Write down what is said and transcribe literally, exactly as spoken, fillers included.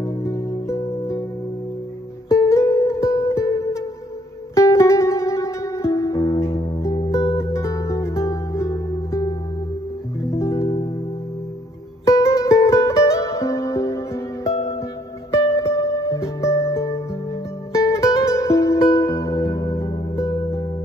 (no speech)